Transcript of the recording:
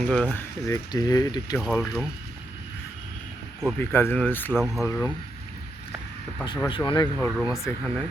বন্ধুরা, এটি একটি হল রুম, কবি কাজী নজরুল ইসলাম হল রুম। পাশাপাশি অনেক হল রুম আছে এখানে।